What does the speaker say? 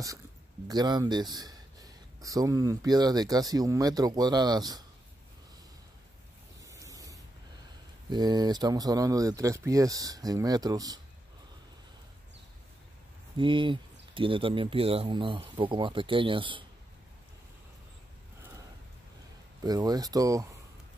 Grandes, son piedras de casi un metro cuadradas. Estamos hablando de 3 pies en metros. Y tiene también piedras unas poco más pequeñas. Pero esto